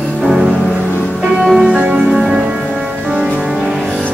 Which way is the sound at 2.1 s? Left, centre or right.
Centre.